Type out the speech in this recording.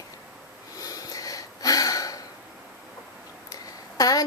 And